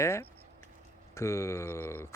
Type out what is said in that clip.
그.